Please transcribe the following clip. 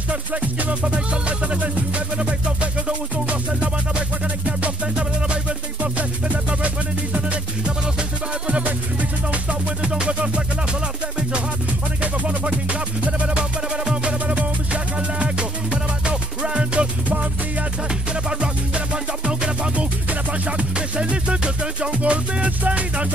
Flex, give information, lights on the face, remember the base, don't fake, cause always do rust, and now on the break, we're gonna get rough, then never the way with the boss, but never break when the knees on the neck, never no sense behind for the break, bitches don't stop when the jungle just like a last, that makes your heart, on the game of the fucking club, better, better, bum, better, better, bum, better, better, bum, shakalako, but about no, Randall, bomb the attack, get up and rock, get up and jump, now get up and move, get up and shout, they say listen to the jungle, be insane.